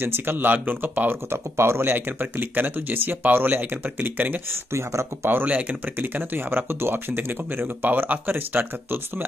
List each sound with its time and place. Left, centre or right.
0.0 s speech: right
4.7 s speech: right
5.4 s speech: centre